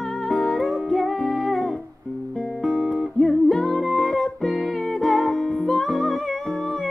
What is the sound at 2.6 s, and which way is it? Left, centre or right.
Guitar, centre.